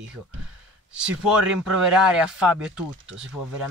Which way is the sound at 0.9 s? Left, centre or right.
Centre.